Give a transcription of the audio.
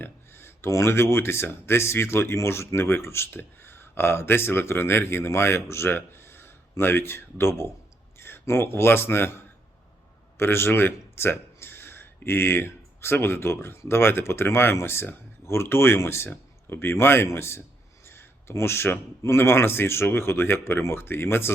Тому не дивуйтеся, десь світло і можуть не виключити, а десь електроенергії немає вже навіть добу. Ну, власне, пережили це. І все буде добре. Давайте потримаємося, гуртуємося, обіймаємося, тому що, ну, нема в нас іншого виходу, як перемогти. І ми це